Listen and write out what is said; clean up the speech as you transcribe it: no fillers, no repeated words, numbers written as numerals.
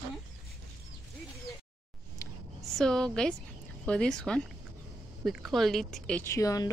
So guys, for this one we call it Ekyondo.